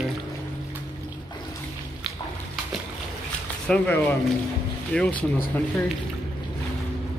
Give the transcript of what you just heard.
Some of our eels in this country.